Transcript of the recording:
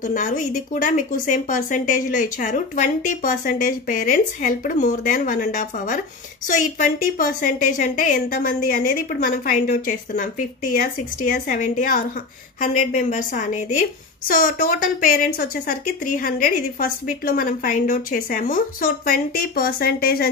ఇది కూడా మీకు సేమ్ పర్సంటేజ్లో ఇచ్చారు. 20% parents helped more than 1.5 hour. So ఈ 20% అంటే ఎంతమంది అనేది ఇప్పుడు మనం ఫైండ్ అవుట్ చేస్తున్నాం. 50 60 70 are 100 members అనేది. So total parents వచ్చేసరికి 300. ఇది ఫస్ట్ బిట్లో మనం ఫైండ్ అవుట్ చేసాము. సో 20% అని.